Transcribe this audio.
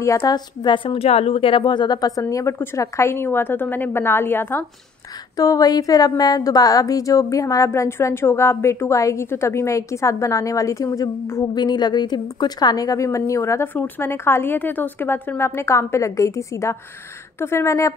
लिया था। वैसे मुझे आलू वगैरह बहुत ज़्यादा पसंद नहीं है, बट कुछ रखा ही नहीं हुआ था तो मैंने बना लिया था। तो वही फिर अब मैं दोबारा अभी जो भी हमारा ब्रंच व्रंच होगा, अब बेटू आएगी तो तभी मैं एक ही साथ बनाने वाली थी। मुझे भूख भी नहीं लग रही थी, कुछ खाने का भी मन नहीं हो रहा था। फ्रूट्स मैंने खा लिए थे, तो उसके बाद फिर मैं अपने काम पे लग गई थी सीधा। तो फिर मैंने।